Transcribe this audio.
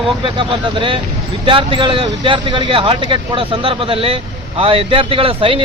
ಹೋಗ್ಬೇಕಪ್ಪ ಅಂತಂದ್ರೆ ವಿದ್ಯಾರ್ಥಿಗಳಿಗೆ hall ticket ಕೊಡೋ ಸಂದರ್ಭದಲ್ಲಿ ಆ ವಿದ್ಯಾರ್ಥಿಗಳ ಸೈನ್.